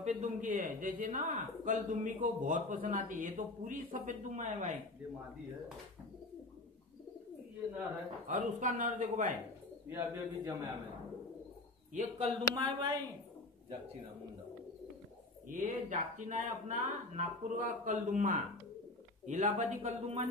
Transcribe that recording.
सफेद दुम की है, जैसे ना कल दुम्मी को बहुत पसंद आती है, ये तो पूरी सफेद दुम्मा है भाई। ये मादी है, ये नर है। और उसका नर देखो भाई, ये अभी अभी जमा है। ये कलदुम्मा है भाई, जागचीना मुंडा। ये जागचीना है अपना नागपुर का कलदुम्मा, इलाहाबादी कलदुम्मा।